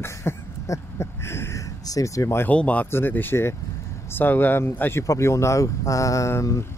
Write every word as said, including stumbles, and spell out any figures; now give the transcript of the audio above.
Seems to be my hallmark, doesn't it, this year? So um, as you probably all know, um,